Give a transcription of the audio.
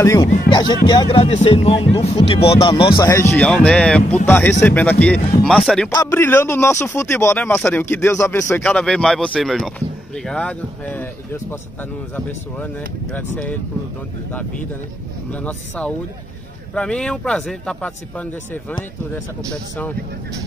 E a gente quer agradecer em nome do futebol da nossa região, né, por estar recebendo aqui Marcelinho, para brilhando o nosso futebol, né, Marcelinho? Que Deus abençoe cada vez mais você, meu irmão. Obrigado, e Deus possa estar nos abençoando, né? Agradecer a Ele pelo dom da vida, né? Pela nossa saúde. Para mim é um prazer estar participando desse evento, dessa competição.